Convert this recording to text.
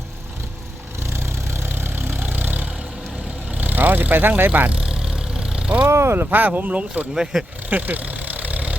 เอาสิไปทางไหนบาน โอ้ละพาผมลงสนไป